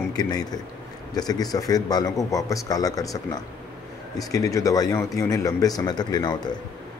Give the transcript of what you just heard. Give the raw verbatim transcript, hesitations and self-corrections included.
मुमकिन नहीं थे, जैसे कि सफ़ेद बालों को वापस काला कर सकना। इसके लिए जो दवाइयाँ होती हैं उन्हें लंबे समय तक लेना होता है।